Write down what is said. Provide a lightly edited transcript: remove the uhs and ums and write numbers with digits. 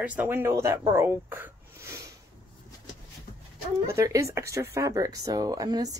There's the window that broke. But there is extra fabric, so I'm going to see.